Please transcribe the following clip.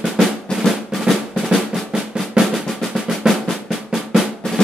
(no speech)